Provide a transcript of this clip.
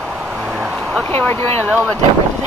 Yeah. Okay, we're doing a little bit different today.